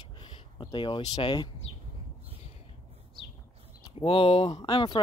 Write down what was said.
What they always say. Well, I'm afraid.